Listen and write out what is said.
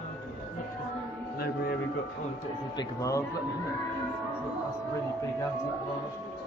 And over here we've got, oh, we've got a big vase. Look, that's a really big antique vase.